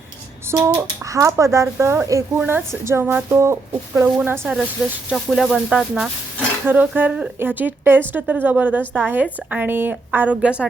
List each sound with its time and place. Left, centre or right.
0.5 s speech: right
2.3 s a woman's voice: right
3.7 s a woman's voice: right
4.8 s speech: centre
6.7 s a woman's voice: right